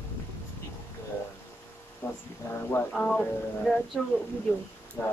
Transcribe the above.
Stick the what the through video. Yeah.